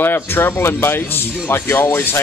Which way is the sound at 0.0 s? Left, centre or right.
Left.